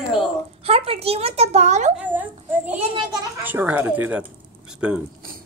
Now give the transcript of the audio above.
Harper, do you want the bottle? And then I gotta have Show her how to do that spoon.